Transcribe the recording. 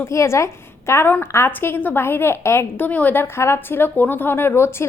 শুকিয়ে যায়, কারণ আজকে কিন্তু বাইরে একদমই ওয়েদার খারাপ ছিল, কোনো ধরনের রোদ ছিল।